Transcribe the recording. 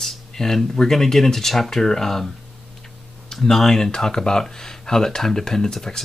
And we're going to get into chapter 9 and talk about how that time dependence affects